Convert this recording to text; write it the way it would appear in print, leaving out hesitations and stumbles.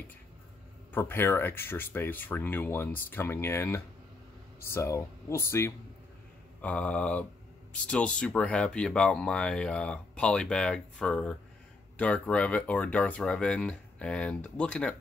Prepare extra space for new ones coming in. So we'll see. Still super happy about my poly bag for Dark Revan or Darth Revan, and looking at